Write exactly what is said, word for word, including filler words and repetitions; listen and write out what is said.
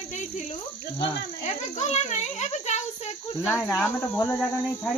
ଦେଇଥିଲୁ, ଏବେ ଗଲା ନାହିଁ, ଏବେ ଯାଉ ସେ। ନାଇଁ ନା, ଆମେ ତ ଭଲ ଜାଗା ନେଇ ଛାଡ଼ି।